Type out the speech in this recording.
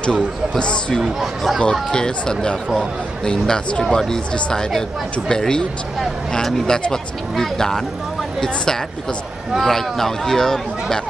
To pursue a court case, and therefore the industry bodies decided to bury it, and that's what we've done. It's sad because right now here, back